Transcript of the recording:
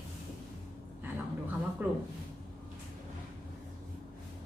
ลองดูคำว่ากลุ่ม